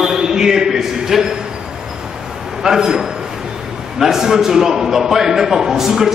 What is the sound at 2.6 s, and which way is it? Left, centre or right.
A man's voice, centre.